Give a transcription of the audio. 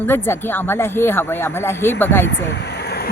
सांगत जा की आम्हाला हे हवं आहे, आम्हाला हे बघायचं आहे.